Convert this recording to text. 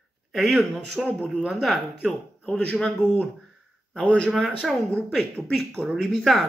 E io non sono potuto andare perché una volta ci manco uno, una volta ci manco... Siamo un gruppetto piccolo, limitato.